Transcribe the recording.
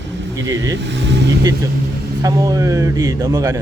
1일 이때쯤 3월이 넘어가는.